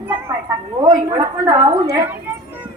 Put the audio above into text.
ഓ, ഇവളെ കൊണ്ടാവൂലേ.